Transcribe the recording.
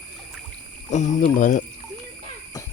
Ano ba?